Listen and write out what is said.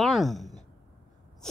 Learn.